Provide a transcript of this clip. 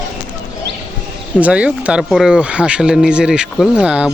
যাই হোক, তারপরেও আসলে নিজের স্কুল।